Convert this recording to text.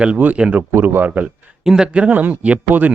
நிகழ்வு என்று கூறுவார்கள். இந்த கிரகணம் எப்போது